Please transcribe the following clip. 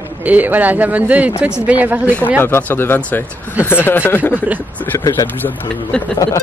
Et voilà, à 22, et toi tu te baignes à partir de combien? À partir de 27. J'abuse un peu.